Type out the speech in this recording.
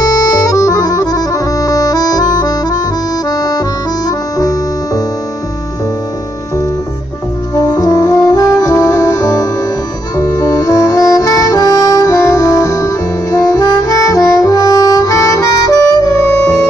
(no speech)